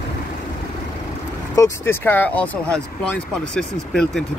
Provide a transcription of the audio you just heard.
Folks, this car also has blind spot assistance built into